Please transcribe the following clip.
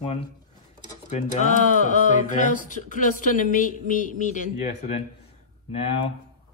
One bend down. So Oh, stay there. Close to the median. Yeah, so then now.